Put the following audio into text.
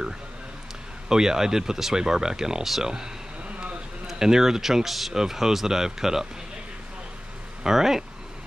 Oh yeah, I did put the sway bar back in also. And there are the chunks of hose that I've cut up. All right.